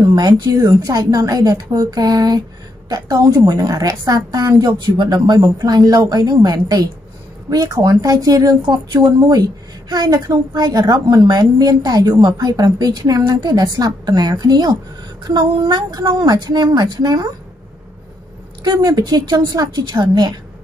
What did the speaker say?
មិនមែនជារឿងចៃដន្យអីដែលធ្វើការតាក់ទងជាមួយនឹងអរិយសាតានយកជីវិតដើម្បីបំផ្លាញលោកអីហ្នឹងមិនមែនទេវាគ្រាន់តែជារឿងគប់ជួនមួយហើយនៅក្នុងប៉ែកអឺរ៉ុបមិនមែនមានតែអាយុ27ឆ្នាំហ្នឹងទេដែលស្លាប់ដំណាលគ្នាក្នុងហ្នឹងក្នុងមួយឆ្នាំមួយឆ្នាំគឺមានប្រជាជនស្លាប់ជាច្រើនអ្នក។